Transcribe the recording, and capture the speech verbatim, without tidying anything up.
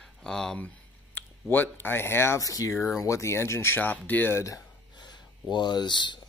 Um, what I have here and what the engine shop did was